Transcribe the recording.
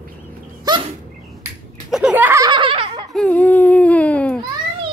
Mommy.